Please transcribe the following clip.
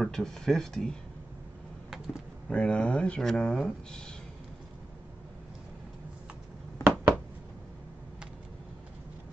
To 50. Very nice, very nice.